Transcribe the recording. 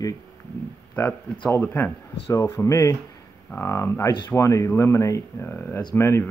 That it's all depend. So for me, I just want to eliminate as many